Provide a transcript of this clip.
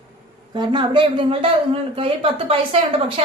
കാരണം അവിടെ നിങ്ങളുടെ കയ്യിൽ 10 പൈസയുണ്ട്, പക്ഷെ.